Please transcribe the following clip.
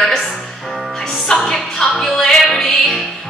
I suck at popularity.